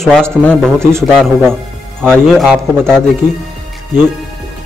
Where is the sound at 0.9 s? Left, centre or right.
Centre.